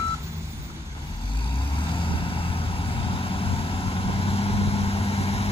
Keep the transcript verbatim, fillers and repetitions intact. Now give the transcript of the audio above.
(no speech)